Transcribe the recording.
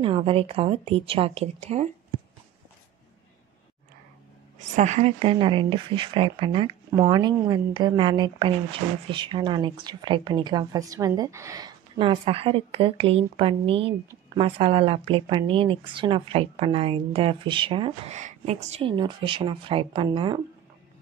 நான் அவரைக்காவை தீச்சாக்கியிருக்கேன். சஹருக்கு நான் 2 fish fry பண்ணேன். மார்னிங் வந்து மேரினேட் பண்ணி வச்சிருந்த ஃபிஷ்ஷை நான் நெக்ஸ்ட்டு ஃப்ரை பண்ணிக்கலாம். ஃபஸ்ட்டு வந்து நான் சஹருக்கு க்ளீன் பண்ணி மசாலாவில் அப்ளை பண்ணி நெக்ஸ்ட்டு நான் ஃப்ரை பண்ணேன் இந்த ஃபிஷ்ஷை. நெக்ஸ்ட்டு இன்னொரு ஃபிஷ்ஷை நான் ஃப்ரை பண்ணேன்.